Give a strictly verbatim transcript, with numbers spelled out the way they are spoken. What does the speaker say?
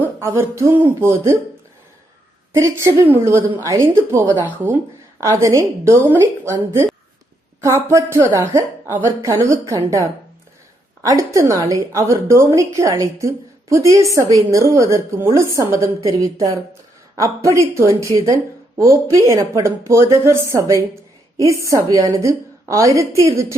அவர் தூங்கும் போது திருச்சபை முழுவதும் அழிந்து போவதாகவும் அதனை டொமினிக் வந்து காப்பாற்றுவதாக அவர் கனவு கண்டார். அடுத்த நாளே அவர் டொமினிக்கை அழைத்து புதிய சபையை நிறுவுவதற்கு முழு சம்மதம் தெரிவித்தார். அப்படி தோன்றியதன் ஓபி எனப்படும் போதகர் சபை. இச்சபையானது ஆயிரத்தி இருநூற்றி.